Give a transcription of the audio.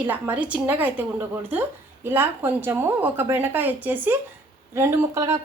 ఇలా మరీ చిన్నగా అయితే ఉండకూడదు. ఇలా కొంచెము ఒక బెండకాయ వచ్చేసి 2 ముక్కలుగా.